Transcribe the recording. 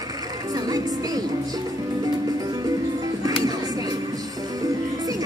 Select stage. Final stage. Sing.